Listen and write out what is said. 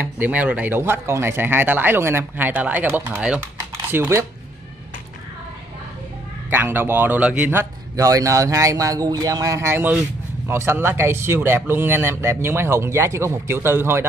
Điểm eo là đầy đủ hết, con này xài hai ta lái luôn anh em, hai ta lái ra bóp hệ luôn, siêu vip. Cần đầu bò đồ là gin hết. Rồi N2 Maruyama 20 màu xanh lá cây siêu đẹp luôn anh em, đẹp như máy hùng, giá chỉ có 1,4 triệu thôi.